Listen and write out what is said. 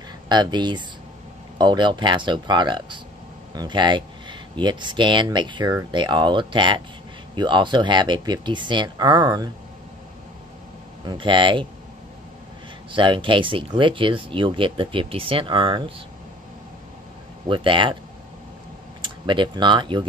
of these Old El Paso products. Okay? You have to scan, make sure they all attach. You also have a 50-cent earn. Okay? So in case it glitches, you'll get the 50-cent earns with that. But if not, you'll